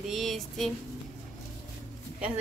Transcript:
Triste. Essa